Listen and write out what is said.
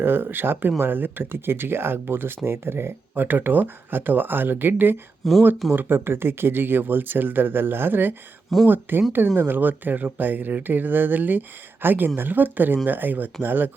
Shopping ಮಾಲಲ್ಲಿ ಪ್ರತಿ ಕೆಜಿಗೆ ಆಗ್ಬೋದು ಸ್ನೇಹಿತರೆ. ಪೊಟೊಟೊ ಅಥವಾ ಆಲೂಗೆಡ್ಡೆ 33 ರೂಪಾಯಿ ಪ್ರತಿ ಕೆಜಿಗೆ ಹೋಲ್ಸೇಲ್ ದರದಲ್ಲಾದರೆ, 38ರಿಂದ 42 ರೂಪಾಯಿ ರಿಟೇಲ್ ದರದಲ್ಲಿ, ಹಾಗೆ 40ರಿಂದ 54.